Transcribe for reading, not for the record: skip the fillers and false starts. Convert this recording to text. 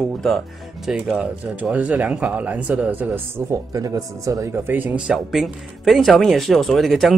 的这主要是这两款啊，蓝色的这个死火跟这个紫色的一个飞行小兵，飞行小兵也是有所谓的一个将。